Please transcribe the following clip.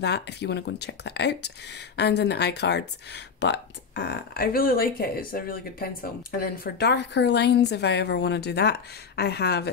That if you want to go and check that out, and in the iCards. But I really like it. It's a really good pencil. And then for darker lines, if I ever want to do that, I have